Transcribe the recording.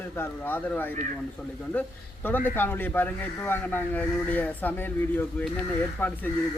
ஒரு ஆதரவாக இருக்கும்னு சொல்லிக்கொண்டு தொடர்ந்து காணொலியை பாருங்கள். இப்போ வாங்க, நாங்கள் எங்களுடைய சமையல் வீடியோவுக்கு என்னென்ன ஏற்பாடு செஞ்சிருக்கோம்.